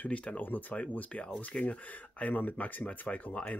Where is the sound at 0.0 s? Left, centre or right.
Left.